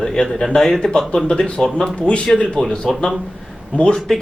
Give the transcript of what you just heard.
ഏത് 2019 സ്വർണം പൂശിയതിൽ പോലും, സ്വർണം മോഷ്ടിക്ക.